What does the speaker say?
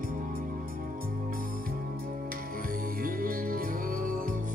You and your